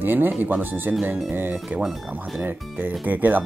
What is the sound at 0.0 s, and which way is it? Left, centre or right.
Speech, right.